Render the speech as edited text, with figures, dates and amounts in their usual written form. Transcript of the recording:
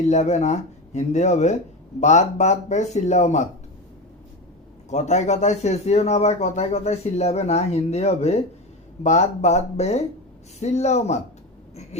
চিল্লাবে না, হিন্দি হবে বাত বাত পে চিল্লাও মাত। কথায় কথায় চেঁচিও না বা কথায় কথায় চিল্লাবে না, হিন্দি হবে বাত বাত বে চিল্লাও মাত।